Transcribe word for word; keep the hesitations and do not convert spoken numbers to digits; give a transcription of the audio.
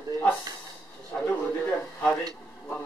ꯑꯁ ꯑꯗꯨꯕꯨꯗꯤ ꯐꯔꯦ.